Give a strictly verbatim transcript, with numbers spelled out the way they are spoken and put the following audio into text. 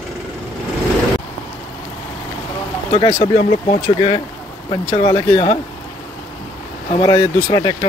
तो गाइस अभी हम लोग पहुंच चुके हैं पंचर वाले के यहाँ। हमारा ये दूसरा ट्रैक्टर।